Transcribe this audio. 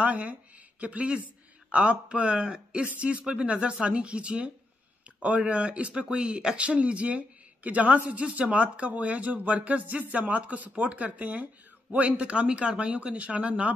है कि प्लीज़ आप इस चीज़ पर भी नज़रसानी कीजिए और इस पर कोई एक्शन लीजिए कि जहां से जिस जमात का वो है, जो वर्कर्स जिस जमात को सपोर्ट करते हैं, वो इंतकामी कार्रवाइयों का निशाना ना।